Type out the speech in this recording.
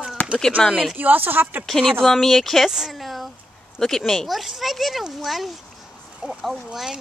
Look at Mommy. You also have to Can you blow me a kiss? I know. Look at me. What if I did a one?